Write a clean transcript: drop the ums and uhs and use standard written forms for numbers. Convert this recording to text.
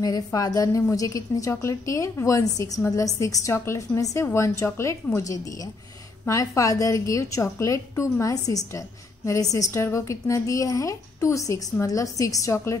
मेरे फादर ने मुझे कितने चॉकलेट दिए? 1/6, मतलब 6 चॉकलेट में से 1 चॉकलेट मुझे दिए। My father give chocolate to my sister. मेरे सिस्टर को कितना दिया है? 2/6, मतलब 6 चॉकलेट।